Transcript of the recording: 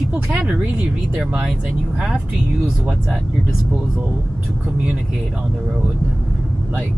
People can't really read their minds, and you have to use what's at your disposal to communicate on the road. Like,